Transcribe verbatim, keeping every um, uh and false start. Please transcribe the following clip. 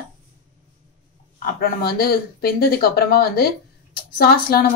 அப்புறம் நம்ம வந்து வெந்ததுக்கு அப்புறமா வந்து சாஸ்லாம் நம்ம.